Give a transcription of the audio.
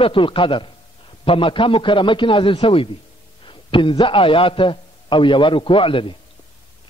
القدر په مکه مکرمه کې نازل شوی دی، 5 آیاته او یوه رکوع لري.